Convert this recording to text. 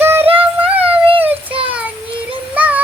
ചാഞ്ഞിരുന്ന.